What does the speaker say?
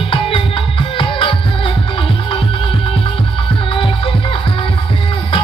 Nenangkeun ati. Ajeuna asa.